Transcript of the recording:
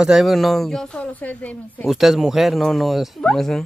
No. Yo solo sé de mi sexo. Usted es mujer, no es.